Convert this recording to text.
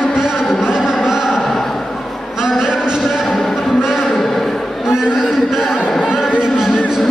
Ricardo, Nova Barra. André Gustavo, Campo Melo. Renan Quintela, Clube Jiu-Jitsu.